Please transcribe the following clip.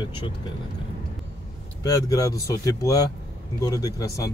Четкая такая. 5 градусов тепла в городе Краснодар.